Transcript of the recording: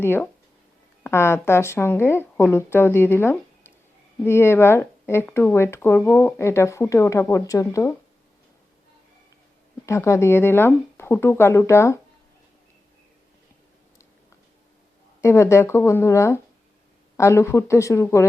দিও। আর তার সঙ্গে হলুদটাও দিয়ে দিলাম। দিয়ে এবার একটু ওয়েট করব এটা ফুটে ওঠা পর্যন্ত। ঢাকা দিয়ে দিলাম, ফুটুক আলুটা। এবার দেখো বন্ধুরা, আলু ফুটতে শুরু করে।